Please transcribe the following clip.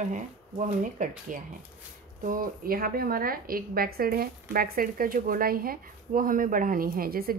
है वो हमने कट किया है। तो यहाँ पे हमारा एक बैक साइड है, बैक साइड का जो गोलाई है वो हमें बढ़ानी है। जैसे।